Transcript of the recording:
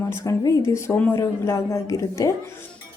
ಮಾಡಿಸ್ಕೊಂಡ್ವಿ. ಇದು ಸೋಮವಾರ ವ್ಲಾಗ್ ಆಗಿರುತ್ತೆ.